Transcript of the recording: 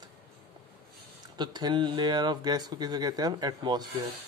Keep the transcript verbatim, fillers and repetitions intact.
तो thin layer of gas को किसे कहते हैं हम? एटमॉस्फेयर।